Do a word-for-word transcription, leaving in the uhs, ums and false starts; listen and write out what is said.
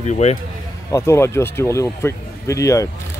Everywhere. I thought I'd just do a little quick video.